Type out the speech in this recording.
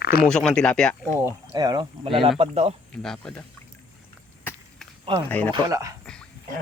Tumusok ng tilapia. Oo, ay ano, malalapad daw. Ang lapad ah. Ah, Ayun na po. Wala.